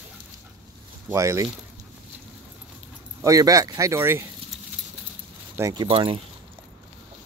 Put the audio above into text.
Wiley. Oh, you're back. Hi, Dory. Thank you, Barney.